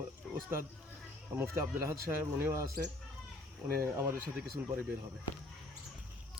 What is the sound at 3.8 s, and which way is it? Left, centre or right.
Speech, right.